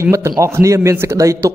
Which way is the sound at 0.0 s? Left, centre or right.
Right.